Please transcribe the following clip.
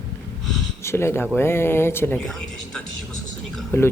ချစ်လိုက်တာကွယ်ချစ်လိုက်တာ။ 형이 대신 다 뒤집어 썼으니까. ဘလို့။